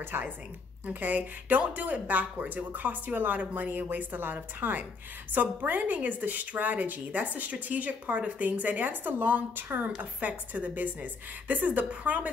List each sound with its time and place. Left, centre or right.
0.0 s a woman's voice: right
0.8 s a woman's voice: right